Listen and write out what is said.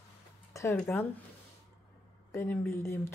Tergan benim bildiğim.